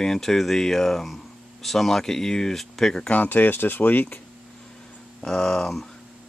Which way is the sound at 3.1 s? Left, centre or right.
Left.